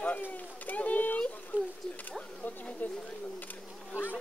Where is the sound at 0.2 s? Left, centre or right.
Left.